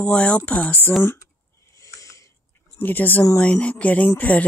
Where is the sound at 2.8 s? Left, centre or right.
Left.